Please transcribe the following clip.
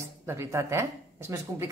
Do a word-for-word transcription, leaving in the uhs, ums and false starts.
De veritat, eh? És més complicat.